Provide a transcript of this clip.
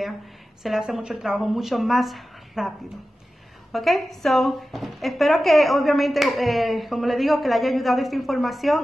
Se le hace mucho el trabajo mucho más rápido. Ok, so espero que obviamente, como le digo, que le haya ayudado esta información.